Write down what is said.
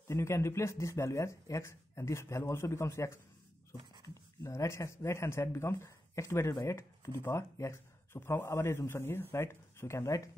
Then you can replace this value as x, and this value also becomes x. So the right hand side becomes x divided by 8 to the power x. So from our assumption is right, so you can write.